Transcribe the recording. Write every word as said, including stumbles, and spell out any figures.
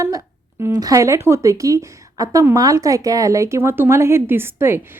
Highlight होते की आता माल काय काय आलाय किंवा तुम्हाला हे दिसतंय.